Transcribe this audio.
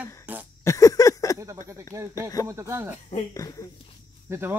Para que te quede, ¿qué? ¿Cómo te cansa? Se te va.